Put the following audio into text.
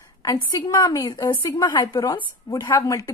And sigma hyperons would have multiple